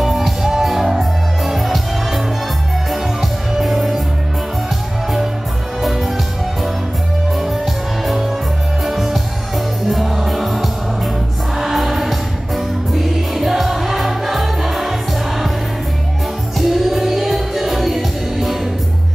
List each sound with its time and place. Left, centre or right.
0.0 s music: centre
5.8 s music: centre
7.3 s music: centre
16.5 s music: centre